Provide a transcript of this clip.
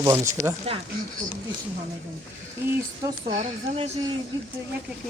Баночка, да? Так, ну, більше найдемо. І 140, залежить від як який.